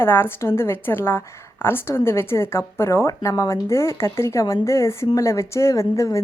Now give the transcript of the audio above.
அதை அரைச்சிட்டு வந்து வச்சிடலாம். அரைச்சிட்டு வந்து வச்சதுக்கப்புறம் நம்ம வந்து கத்திரிக்காய் வந்து சிம்மில் வச்சு வந்து.